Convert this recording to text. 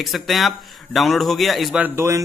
देख सकते हैं आप, डाउनलोड हो गया। इस बार 2 MB।